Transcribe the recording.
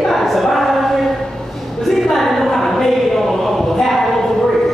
Anybody survive here? Does anybody know how to make it on a half loaf of bread?